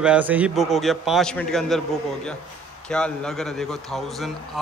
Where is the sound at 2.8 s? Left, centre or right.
Centre.